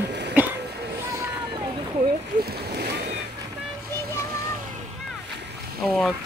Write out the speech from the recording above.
Вот.